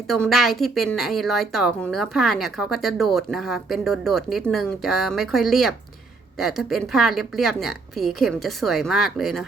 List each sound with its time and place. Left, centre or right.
0.1 s a woman's voice: centre